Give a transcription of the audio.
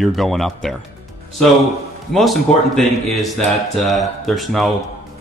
You're going up there. So, the most important thing is that there's no